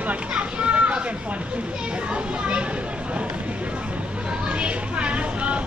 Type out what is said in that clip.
Like, I can find.